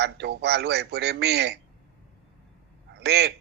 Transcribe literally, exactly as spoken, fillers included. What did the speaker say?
ารย์โจผ้ารวยผู้ใดมี เลข